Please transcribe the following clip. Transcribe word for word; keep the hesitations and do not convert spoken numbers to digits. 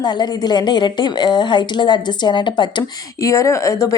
നല്ല രീതിയിൽ എന്റെ ഇരട്ടി ഹൈറ്റിൽ ഇത് അഡ്ജസ്റ്റ് ചെയ്യാനായിട്ട് പറ്റും. ഈ ഒരു ഇത്.